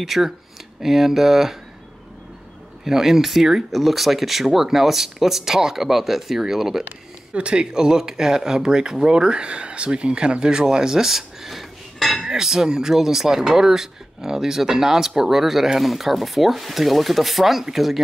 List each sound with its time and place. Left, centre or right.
0.0 s speech: centre
2.8 s speech: centre
7.3 s speech: right; by 12.3 s centre
12.3 s speech: centre